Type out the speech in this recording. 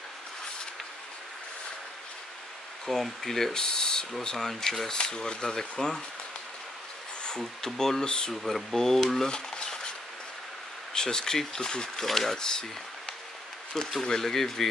Complex Los Angeles, guardate qua, Football Super Bowl, c'è scritto tutto ragazzi, tutto quello che